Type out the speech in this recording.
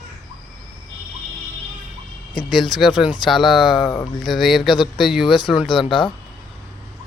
ఇది తెలుసుగా ఫ్రెండ్స్, చాలా రేర్గా దొరికితే యూఎస్లో ఉంటుందంట.